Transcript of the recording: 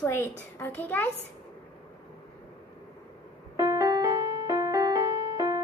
Play it. Okay guys?